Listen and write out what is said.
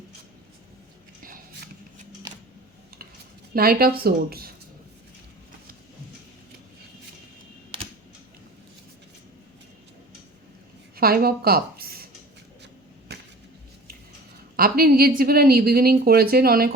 Knight of Swords, Five of Cups. আপনি নিজের জীবনে নিউ বিগিনিং করেছেন, অনেক।